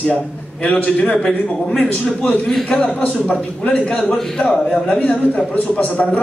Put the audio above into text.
En el 89 perdimos con Menem. Yo les puedo describir cada paso en particular en cada lugar que estaba. La vida nuestra por eso pasa tan rápido.